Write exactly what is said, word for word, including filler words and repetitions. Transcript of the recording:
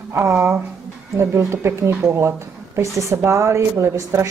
A nebyl to pěkný pohled. Pejsci se báli, byli vystrašení.